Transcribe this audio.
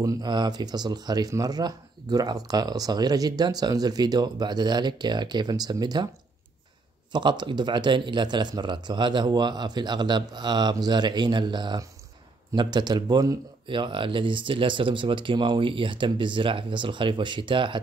في فصل الخريف مرة، جرعة صغيرة جدا. سأنزل فيديو بعد ذلك كيف نسمدها، فقط دفعتين إلى 3 مرات. وهذا هو في الأغلب مزارعين نبتة البن الذي لا يستخدم سماد كيماوي يهتم بالزراعة في فصل الخريف والشتاء.